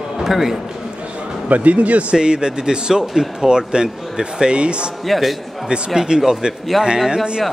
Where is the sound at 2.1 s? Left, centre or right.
Right.